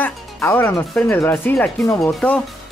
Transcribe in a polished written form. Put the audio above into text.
Ahora nos prende el Brasil, aquí no botó.